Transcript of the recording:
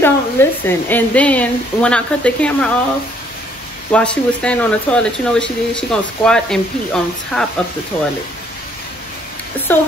Don't listen. And then when I cut the camera off while she was standing on the toilet, you know what she did? She gonna squat and pee on top of the toilet. So.